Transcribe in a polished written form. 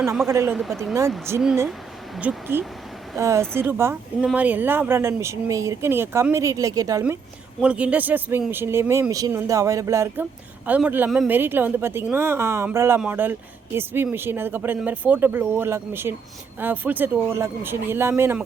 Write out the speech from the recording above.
நம்ம கடையில் வந்து பார்த்திங்கன்னா ஜின்னு, ஜுக்கி, சிறுபா இந்த மாதிரி எல்லா பிராண்டட் மிஷினுமே இருக்குது. நீங்கள் கம்மி ரேட்டில் கேட்டாலுமே உங்களுக்கு இண்டஸ்ட்ரியல் ஸ்விங் மிஷின்லேயுமே மிஷின் வந்து அவைலபிளாக இருக்குது. அது மட்டும் இல்லாமல் மெரிட்டில் வந்து பார்த்திங்கன்னா umbrella model, SV machine, அதுக்கப்புறம் இந்த மாதிரி portable overlock machine, full set overlock machine எல்லாமே நம்ம.